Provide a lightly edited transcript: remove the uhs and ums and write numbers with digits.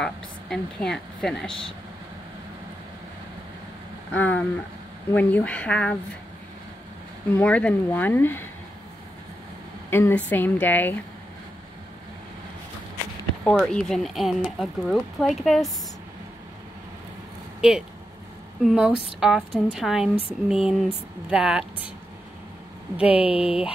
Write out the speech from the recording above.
And can't finish. When you have more than one in the same day, or even in a group like this, it most oftentimes means that they